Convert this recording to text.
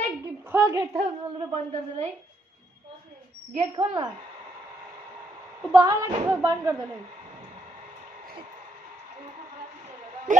खोल गेट तो बंद कर देले। गेट खोल ना, तो बाहर लाके बंद कर देले।